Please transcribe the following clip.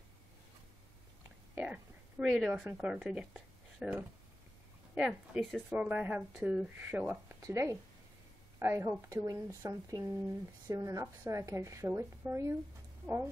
Yeah, really awesome card to get. So yeah, this is all I have to show up today. I hope to win something soon enough so I can show it for you all.